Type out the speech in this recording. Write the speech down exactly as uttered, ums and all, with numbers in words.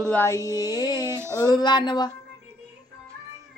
ಅಯ್ಯೇ ಅನ್ನವ.